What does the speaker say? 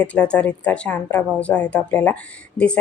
घेतलं तर इतका छान प्रभाव जो आहे तो आपल्याला दिसायला.